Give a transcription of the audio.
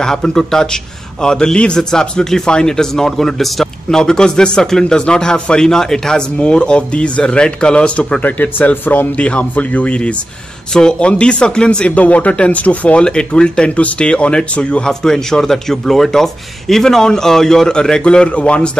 Happen to touch the leaves, it's absolutely fine. It is not going to disturb. Now, because this succulent does not have farina, it has more of these red colors to protect itself from the harmful UV rays. So on these succulents, if the water tends to fall, it will tend to stay on it. So you have to ensure that you blow it off. Even on your regular ones.